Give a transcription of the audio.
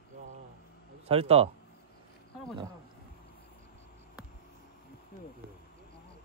잘했다. 할아버지, 할아버지.